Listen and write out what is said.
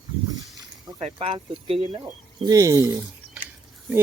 ต้องใส่ปลาสุดกลืนแล้ว นี่